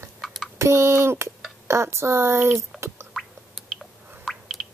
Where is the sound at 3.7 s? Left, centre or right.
Centre.